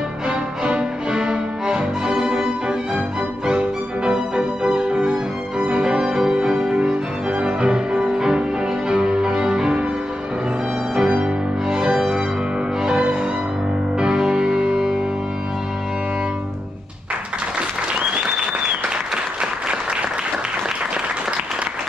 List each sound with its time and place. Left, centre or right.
0.7 s music: centre
3.4 s music: right
11.0 s music: right